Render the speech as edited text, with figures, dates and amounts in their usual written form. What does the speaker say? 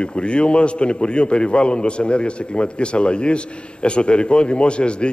Υπουργείου μας, των Υπουργείων Περιβάλλοντος, Ενέργειας και Κλιματικής Αλλαγής, Εσωτερικών, Δημόσιας Διοίκησης.